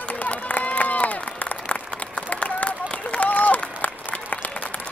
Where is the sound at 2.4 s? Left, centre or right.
Left.